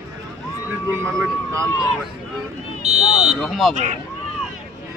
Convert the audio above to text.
Speed বল মারলে টান। সোমাব।